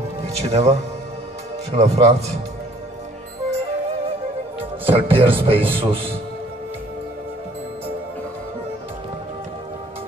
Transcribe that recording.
Pe cineva și la frați să-L pierzi pe Iisus.